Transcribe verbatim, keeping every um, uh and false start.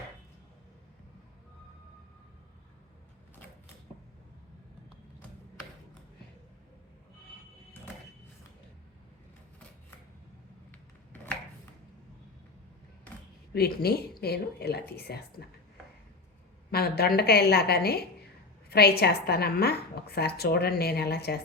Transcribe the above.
వీటిని నేను ఇలా తీసేస్తున్నా. మన దొండకాయలాగానే ఫ్రై చేస్తానమ్మా. ఒకసారి చూడండి నేను ఎలా చేస్తాను.